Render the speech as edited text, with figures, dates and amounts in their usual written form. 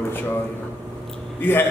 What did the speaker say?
With y'all, you know. You had.